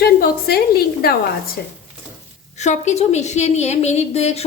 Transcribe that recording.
বক্সে লিংক দেওয়া আছে। সব কিছু মিশিয়ে নিয়ে মিনিট দুয়েক।